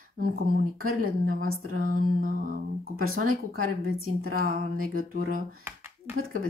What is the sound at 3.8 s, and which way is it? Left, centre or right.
Speech, right.